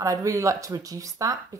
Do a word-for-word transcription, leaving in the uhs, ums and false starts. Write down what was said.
And I'd really like to reduce that.